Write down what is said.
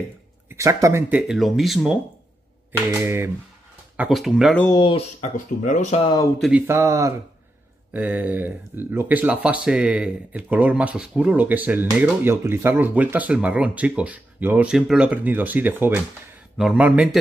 Exactamente lo mismo. Acostumbraros a utilizar lo que es la fase, el color más oscuro, lo que es el negro, y a utilizar los vueltas el marrón, chicos. Yo siempre lo he aprendido así de joven. Normalmente.